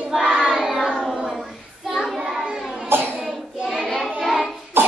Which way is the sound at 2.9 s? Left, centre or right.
Right.